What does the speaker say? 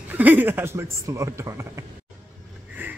I look slow, don't I?